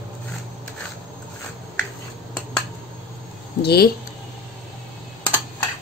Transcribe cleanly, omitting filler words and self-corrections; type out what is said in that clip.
ये।